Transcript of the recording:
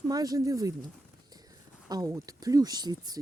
Майже не видно. А от плющ.